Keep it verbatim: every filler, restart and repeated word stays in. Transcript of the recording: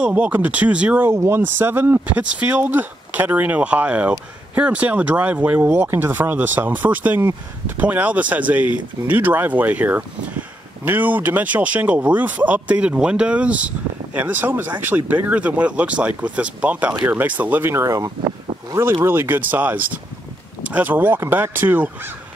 And welcome to two zero one seven Pittsfield, Kettering, Ohio. Here I'm standing on the driveway. We're walking to the front of this home. First thing to point out, this has a new driveway here. New dimensional shingle roof, updated windows, and this home is actually bigger than what it looks like with this bump out here. It makes the living room really, really good sized. As we're walking back to